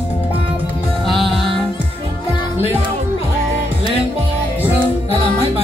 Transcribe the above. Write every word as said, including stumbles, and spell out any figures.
À, Liên, Liên, Sơn, đây là mấy bạn.